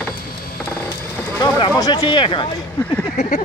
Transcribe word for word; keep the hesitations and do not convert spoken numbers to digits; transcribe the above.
Dobra, możecie jechać.